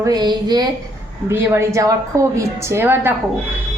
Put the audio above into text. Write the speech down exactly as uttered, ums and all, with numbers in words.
এই যে বিয়ে বাড়ি যাওয়ার খুব ইচ্ছে। এবার দেখো।